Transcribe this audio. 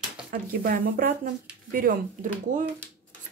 Отгибаем обратно, берем другую.